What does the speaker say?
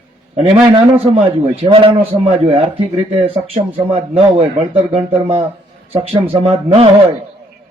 અને એમાંય નાનો સમાજ હોય, છેવાડાનો સમાજ હોય, આર્થિક રીતે સક્ષમ સમાજ ન હોય, ભણતર ગણતરમાં સક્ષમ સમાજ ન હોય.